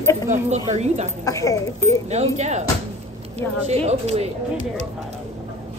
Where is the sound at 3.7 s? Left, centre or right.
Right.